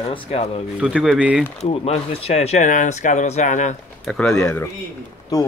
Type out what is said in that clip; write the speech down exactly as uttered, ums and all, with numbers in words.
Una scatola, Tutti quei P? Tu, ma se c'è, c'è una scatola sana? Eccola dietro. Tu.